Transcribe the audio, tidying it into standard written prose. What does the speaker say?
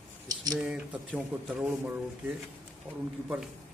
इसमें तथ्यों को तरोड़ मरोड़ के और उनके ऊपर।